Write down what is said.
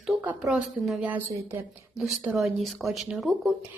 Штука, просто нав'язуєте двосторонній скотч на руку.